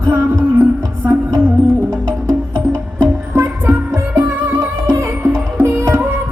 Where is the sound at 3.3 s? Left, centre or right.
Right.